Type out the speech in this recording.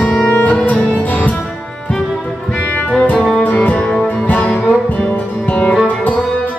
(no speech)